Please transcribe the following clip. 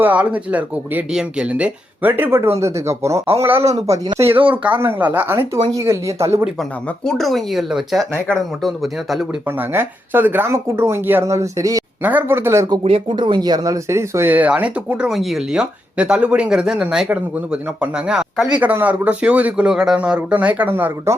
ஆளுங்கட்சியில் இருக்கக்கூடிய டிஎம்கேலேருந்து வெற்றி பெற்று வந்ததுக்கு அப்புறம் அவங்களால வந்து பார்த்தீங்கன்னா ஏதோ ஒரு காரணங்களால அனைத்து வங்கிகள்லையும் தள்ளுபடி பண்ணாம கூட்டுறவு வங்கிகளில் வச்ச நகைக்கடன் மட்டும் வந்து பார்த்தீங்கன்னா தள்ளுபடி பண்ணாங்க. ஸோ அது கிராம கூட்டுறவு வங்கியா இருந்தாலும் சரி, நகர்ப்புறத்தில் இருக்கக்கூடிய கூட்டுறவு வங்கியா இருந்தாலும் சரி, ஸோ அனைத்து கூட்டுறவு வங்கிகள்லையும் இந்த தள்ளுபடிங்கிறது இந்த நகைக்கடனுக்கு வந்து பார்த்தீங்கன்னா பண்ணாங்க. கல்வி கடனாக இருக்கட்டும், சுய உதவி குழு கடனாக இருக்கட்டும், நகைக்கடனாக இருக்கட்டும்.